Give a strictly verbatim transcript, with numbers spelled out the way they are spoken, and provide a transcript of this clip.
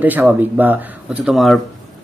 এটাই স্বাভাবিক। বা হচ্ছে তোমার।